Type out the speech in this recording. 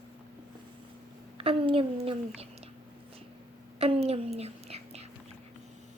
암냠냠냠. 암냠냠냠.